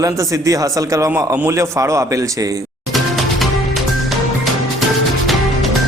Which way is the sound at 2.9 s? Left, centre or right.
Centre.